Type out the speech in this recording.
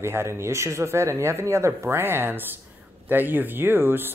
Have you had any issues with it? And you have any other brands that you've used?